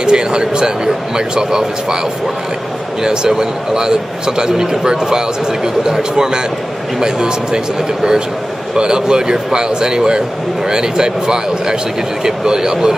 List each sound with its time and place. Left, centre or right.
0.0 s a man's voice: right
3.0 s a man's voice: right